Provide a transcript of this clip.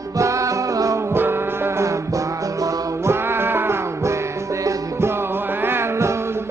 Bottle of wine, where did you go and lose?